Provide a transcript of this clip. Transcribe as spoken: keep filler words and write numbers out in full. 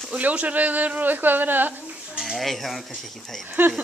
Og ljósið rauður og eitthvað að vera. Nei, það var nú kannski ekki þægilegt.